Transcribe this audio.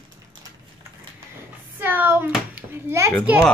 So let's get